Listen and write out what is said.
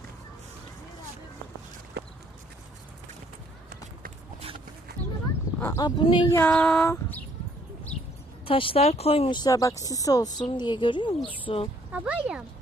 Aa, bu ne ya? Taşlar koymuşlar bak süs olsun diye, görüyor musun? Babayım.